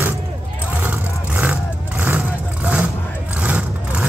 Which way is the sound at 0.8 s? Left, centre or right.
Right.